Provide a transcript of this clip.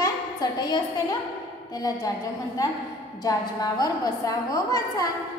चटई असते ना, त्याला जाजम म्हणतात. जाजमावर बसा व वाचा.